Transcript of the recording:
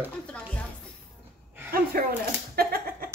I'm throwing up. I'm throwing up.